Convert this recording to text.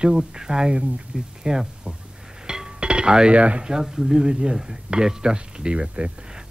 Do try and be careful. Just to leave it here, sir. Yes, just leave it there.